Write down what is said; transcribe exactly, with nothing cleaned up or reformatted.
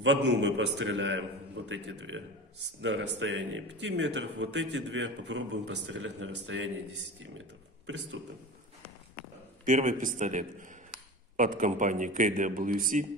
В одну мы постреляем вот эти две на расстоянии пяти метров, вот эти две попробуем пострелять на расстоянии десяти метров. Приступим. Первый пистолет от компании кей дабл ю си.